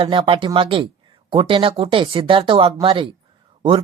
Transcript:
करण्यापाठीमागे कुठे ना कुठे सिद्धार्थ वाघमारे उर्फ.